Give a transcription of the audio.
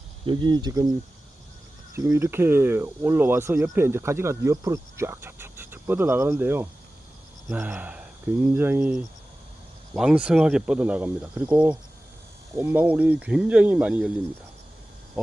여기 지금 이렇게 올라와서 옆에 이제 가지가 옆으로 쫙쫙쫙 뻗어 나가는데요. 야, 굉장히 왕성하게 뻗어 나갑니다. 그리고 꽃망울이 굉장히 많이 열립니다.